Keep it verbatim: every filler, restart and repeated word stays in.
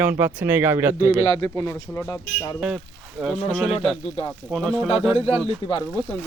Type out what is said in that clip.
কেমন পাচ্ছেন এই গাভীটার থেকে? দুই বেলা দিয়ে পনেরো ষোলোটা, চার পনেরো ষোলোটা দুধ আছে, পনেরোটা পনেরো ষোলোটা দুধ। ধরে নিতে পারবে, বুঝছেন।